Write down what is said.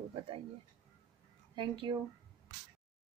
बताइए। Thank you.